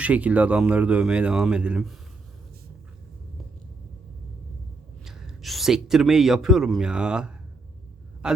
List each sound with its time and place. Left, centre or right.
0.0 s speech: centre
5.0 s speech: centre